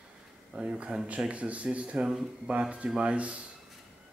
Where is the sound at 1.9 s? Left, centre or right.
Centre.